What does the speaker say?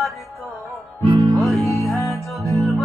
तो वही है जो दिल।